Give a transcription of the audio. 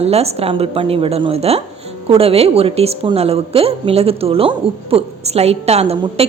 நல்லா ஸ்க்ராம்பிள் பண்ணி விடணும். இதை கூடவே 1 டீஸ்பூன் அளவுக்கு மிளகுத்தூளும் உப்பு ஸ்லைட்டாக அந்த முட்டை.